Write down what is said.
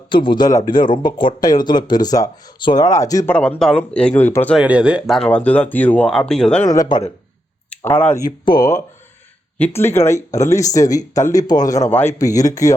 10 முதல் அப்படின்னு ரொம்ப கொட்டை எழுத்துல பெருசாக. ஸோ அதனால் அஜித் படம் வந்தாலும் எங்களுக்கு பிரச்சனை கிடையாது, நாங்கள் வந்து தான் தீருவோம் அப்படிங்கிறது தான் நிலைப்பாடு. ஆனால் இப்போது இட்லி கடை ரிலீஸ் தேதி தள்ளி போகிறதுக்கான வாய்ப்பு இருக்குது.